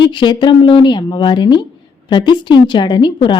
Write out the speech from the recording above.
ఈ క్షేత్రంలోని అమ్మవారిని ప్రతిష్ఠించాడని.